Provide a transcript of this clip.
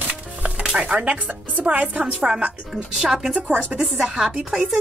All right, our next surprise comes from Shopkins, of course, but this is a Happy Places.